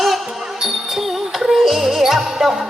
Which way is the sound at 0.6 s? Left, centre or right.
Centre.